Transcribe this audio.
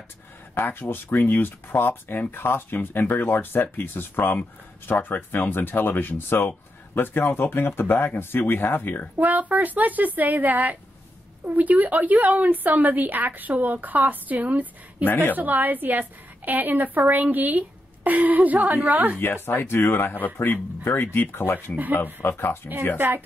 Actual screen-used props and costumes and very large set pieces from Star Trek films and television. So let's get on with opening up the bag and see what we have here. Well, first, let's just say that you own some of the actual costumes. You Many specialize, yes, and in the Ferengi genre. Yes, I do, and I have a pretty, very deep collection of costumes, yes. In fact,